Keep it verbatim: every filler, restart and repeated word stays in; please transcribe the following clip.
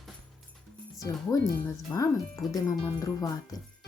Сьогодні ми з вами будемо мандрувати.